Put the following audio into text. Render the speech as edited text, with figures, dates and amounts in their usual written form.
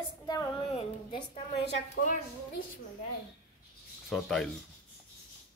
Desse tamanho já come. Vixe, mulher. Solta ele.